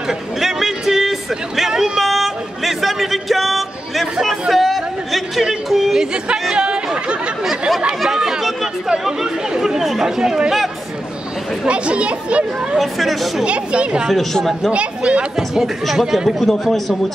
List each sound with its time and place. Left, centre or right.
0.4 s a sound: centre
1.6 s vehicle: centre
2.0 s a sound: centre
5.7 s speech: centre
5.9 s speech: centre
6.5 s chatter: right
9.6 s speech: centre
11.6 s speech: right
12.7 s a man's voice: centre
13.5 s speech: right
14.3 s a man's voice: centre
14.7 s speech: right
15.3 s a man's voice: centre